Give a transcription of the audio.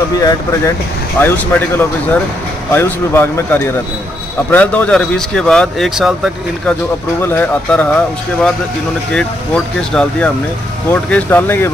अभी at present AYUSH medical officer AYUSH विभाग में कार्यरत हैं। अप्रैल 2020 के बाद एक साल तक इनका जो अप्रूवल है आता रहा। उसके बाद इन्होंने कोर्ट केस डाल दिया। हमने कोर्ट केस डालने के